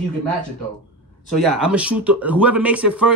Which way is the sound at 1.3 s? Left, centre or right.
Centre.